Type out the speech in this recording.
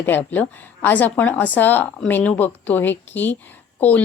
आहे आपलं. आज आपण असा मेनू बघतोय की.